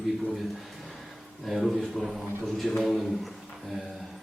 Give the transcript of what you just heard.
Drugiej połowie również po rzucie wolnym.